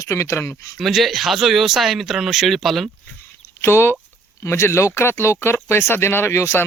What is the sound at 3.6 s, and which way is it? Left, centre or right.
Speech, left.